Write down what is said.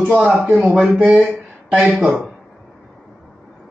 और आपके मोबाइल पे टाइप करो।